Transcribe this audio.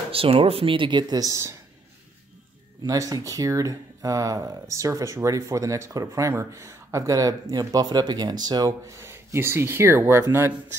So in order for me to get this nicely cured surface ready for the next coat of primer, I've got to buff it up again. So you see here where I've not